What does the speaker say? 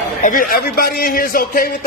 Everybody in here is okay with